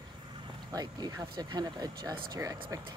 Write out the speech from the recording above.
Like you have to kind of adjust your expectations.